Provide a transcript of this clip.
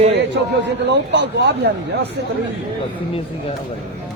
ချုပ်ဖြုတ်ခြင်းတစ်လုံးပေါက်သွားပြန်ပြီဗျာ63 စီမင်းစင်ကအောက်က။